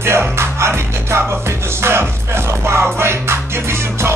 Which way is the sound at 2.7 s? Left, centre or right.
Right.